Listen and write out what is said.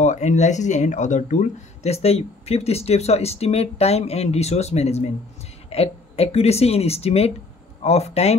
Analysis and other tool. त्यस्तै fifth step छ estimate time and resource management, accuracy in estimate of time.